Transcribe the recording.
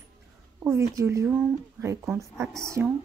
وفيديو اليوم غيكون في اكسيون.